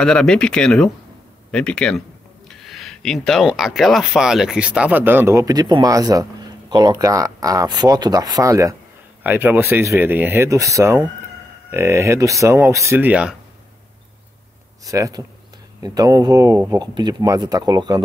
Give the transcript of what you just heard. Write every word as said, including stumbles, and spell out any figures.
Era bem pequeno, viu? Bem pequeno. Então, aquela falha que estava dando, eu vou pedir pro Maza colocar a foto da falha aí para vocês verem. É redução, é, redução auxiliar, certo? Então eu vou, vou pedir pro Maza tá colocando.